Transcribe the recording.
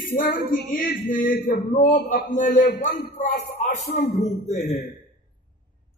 7 की एज में जब लोग अपने लिए वानप्रस्थ आश्रम ढूंढते हैं।